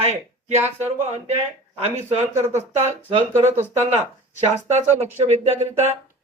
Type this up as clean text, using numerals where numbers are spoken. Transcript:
आहे की हा सर्व अन्याय आम्ही सहन करत असताना शासनाचं लक्ष वेधण्याकरिता.